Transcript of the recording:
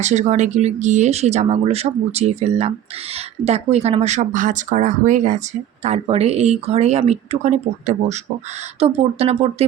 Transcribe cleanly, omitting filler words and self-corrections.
পাশের ঘরে গিয়ে সেই জামাগুলো সব গুছিয়ে ফেললাম। দেখো এখানে আমার সব ভাঁজ করা হয়ে গেছে। তারপরে এই ঘরেই আমি একটুখানি পড়তে বসবো। তো পড়তে না পড়তে।